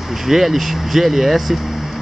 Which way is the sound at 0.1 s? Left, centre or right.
Centre.